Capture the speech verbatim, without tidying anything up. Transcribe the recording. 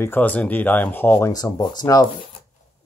Because indeed I am hauling some books. Now,